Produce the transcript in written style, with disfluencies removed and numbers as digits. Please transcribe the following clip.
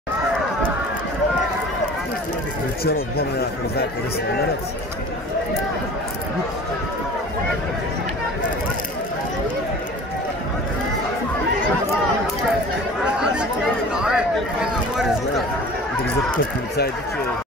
Вчера отбор няма кой знае къде се намерят. Не знам, да ги запитат полицаите, че.